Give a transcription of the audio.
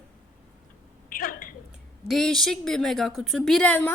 Kötü. Değişik bir mega kutu. Bir elmas.